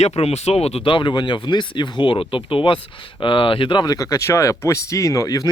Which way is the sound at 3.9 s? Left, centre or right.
Left.